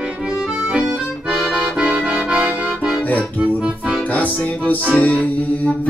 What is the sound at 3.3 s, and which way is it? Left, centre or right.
Music, centre.